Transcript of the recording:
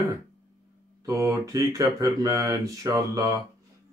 तो ठीक है, फिर मैं इंशाअल्लाह।